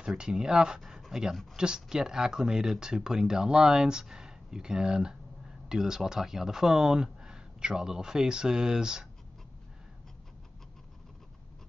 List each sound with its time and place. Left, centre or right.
0.2 s speech: centre